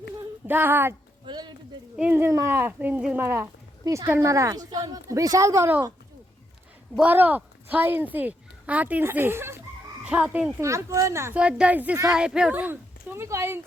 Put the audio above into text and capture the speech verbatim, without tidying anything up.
ডাহাত, engine মারা, engine মারা, piston মারা, বিশাল বড় বড়, ছয় ইঞ্চি, আট ইঞ্চি, সাত ইঞ্চি, চোদ্দ ইঞ্চি, ছয় ফুট। তুমি কয়?